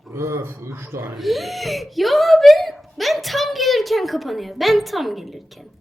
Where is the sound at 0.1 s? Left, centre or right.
Right.